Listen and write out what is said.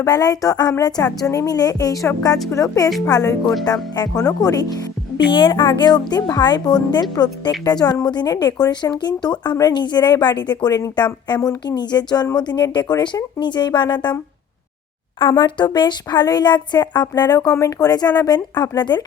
ছোটবেলায় তো আমরা চারজনে মিলে এই সব কাজগুলো বেশ ভালোই করতাম, এখনও করি। বিয়ের আগে অবধি ভাই বোনদের প্রত্যেকটা জন্মদিনের ডেকোরেশন কিন্তু আমরা নিজেরাই বাড়িতে করে নিতাম, এমনকি নিজের জন্মদিনের ডেকোরেশন নিজেই বানাতাম। আমার তো বেশ ভালোই লাগছে, আপনারাও কমেন্ট করে জানাবেন আপনাদের।